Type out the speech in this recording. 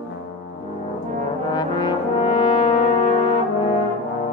(no speech)